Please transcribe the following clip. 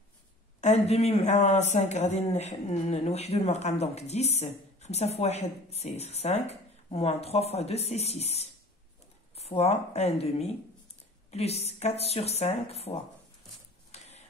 Un demi مع 5 غادي نوحدو المقام، donc 10، 5 fois 1 c'est 5، moins 3 fois 2 c'est 6، fois 1 demi plus 4 sur 5 fois.